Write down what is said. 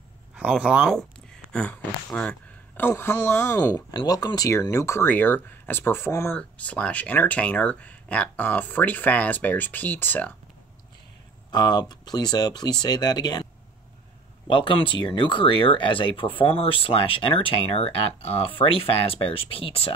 Hello, hello? Oh, hello, and welcome to your new career as performer slash entertainer at Freddy Fazbear's Pizza. Please say that again. Welcome to your new career as a performer slash entertainer at Freddy Fazbear's Pizza.